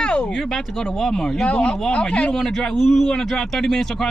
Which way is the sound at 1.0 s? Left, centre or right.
Centre.